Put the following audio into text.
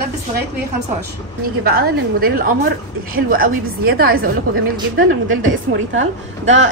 لبس لغاية 125. نيجي بقى للموديل القمر الحلو قوي بزيادة، عايزه أقول لكم جميل جدا. الموديل ده اسمه ريتال، ده.